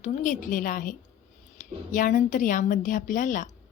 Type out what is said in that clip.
घेतलेला आहे. यानंतर यामध्ये आपल्याला.